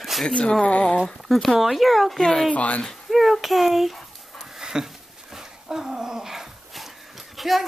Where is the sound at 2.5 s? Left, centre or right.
Left.